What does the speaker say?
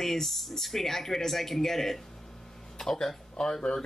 As screen accurate as I can get it. Okay. All right. Very good.